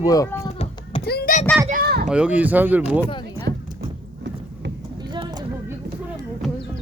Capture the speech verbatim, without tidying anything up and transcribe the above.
뭐야? 등대 타자. 아, 여기 이 사람들 뭐? 이 사람들 뭐 미국 소련 뭐 거기서.